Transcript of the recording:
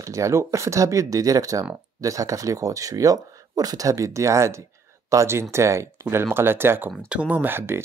ديالو رفدتها بيدي directement، درت هكا في les côtés شوية ورفدتها بيدي عادي. الطاجين تاعي ولا المقله تاعكم نتوما ما حبيتو.